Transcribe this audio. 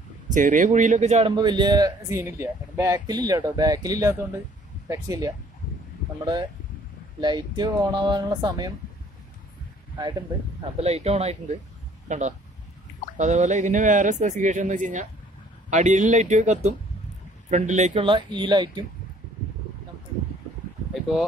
ചെറിയ കുഴിയിലൊക്കെ ചാടുമ്പോൾ വലിയ സീനില്ല. ബാക്കിലില്ല കേട്ടോ, ബാക്കിലില്ലാത്തതുകൊണ്ട് രക്ഷയില്ല. നമ്മുടെ ലൈറ്റ് ഓൺ ആവാനുള്ള സമയം ആയിട്ടുണ്ട്. അപ്പോൾ ലൈറ്റ് ഓൺ ആയിട്ടുണ്ട് കണ്ടോ. അതേപോലെ ഇതിന് വേറെ സ്പെസിഫിക്കേഷൻ എന്ന് വെച്ച് കഴിഞ്ഞാൽ അടിയിൽ ലൈറ്റ് കത്തും, ഫ്രണ്ടിലേക്കുള്ള ഈ ലൈറ്റും. ഇപ്പോൾ.